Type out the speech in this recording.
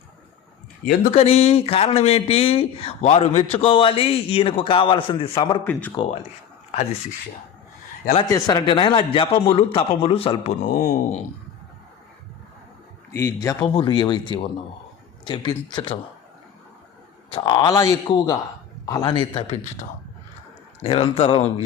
ఎందుకని? కారణం ఏంటి? వారు మెచ్చుకోవాలి, ఈయనకు కావాల్సింది సమర్పించుకోవాలి. అది శిష్య. ఎలా చేస్తారంటే నాయన జపములు తపములు సల్పును. ఈ జపములు ఏవైతే ఉన్నావో జపించటం చాలా ఎక్కువగా, అలానే తపించటం నిరంతరం.